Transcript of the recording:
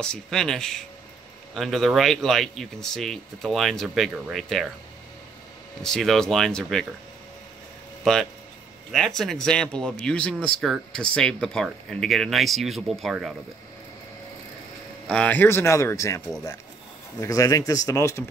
Finish, under the right light, you can see that the lines are bigger right there. You can see those lines are bigger. But that's an example of using the skirt to save the part and to get a nice usable part out of it. Here's another example of that, because I think this is the most important.